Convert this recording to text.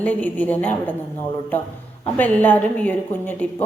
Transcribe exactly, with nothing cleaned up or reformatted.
രീതിയിൽ തന്നെ അവിടെ നിന്നോളൂ കേട്ടോ. അപ്പോൾ എല്ലാവരും ഈ ഒരു കുഞ്ഞു ടിപ്പ്.